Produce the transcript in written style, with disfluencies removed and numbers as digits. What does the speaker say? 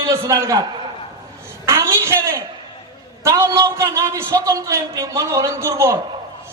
চুনারুঘাট। আমি খেলে তাও নৌকা না, আমি স্বতন্ত্র এমপি, মনে করেন দুর্বল।